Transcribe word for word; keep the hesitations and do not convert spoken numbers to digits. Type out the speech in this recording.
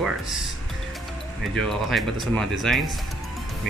Course. Medyo kakaiba to sa mga designs.